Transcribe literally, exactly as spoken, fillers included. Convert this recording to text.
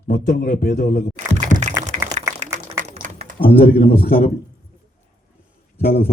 మొత్తం కూడా పేదవాళ్ళకు. అందరికీ నమస్కారం. చాలా.